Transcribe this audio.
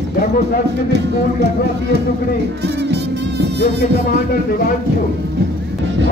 जम्मू संस्कृति स्कूल कठुआ की ये टुकड़ी, जिसके कमांडर दिवांशु।